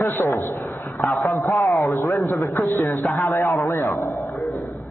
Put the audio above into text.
Epistles from Paul is written to the Christians as to how they ought to live.